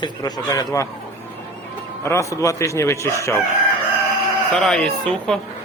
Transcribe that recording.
Пройшов, даже два. Раз у 2 тижні вичищав. В сараї сухо.